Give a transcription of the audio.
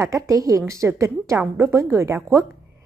Là cách thể hiện sự kính trọng đối với người đã khuất.